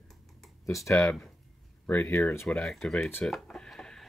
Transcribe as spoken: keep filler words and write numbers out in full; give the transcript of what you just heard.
This tab right here is what activates it.